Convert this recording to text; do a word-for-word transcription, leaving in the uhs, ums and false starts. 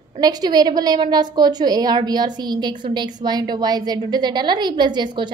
Next variable ఏమని రాసుకోవచ్చు? AR BRC, ఇంకా ఎక్స్ ఉంటే ఎక్స్, వై ఉంటే వై, జెడ్ ఉంటే జెడ్, అలా రీప్లేస్ చేసుకోవచ్చు.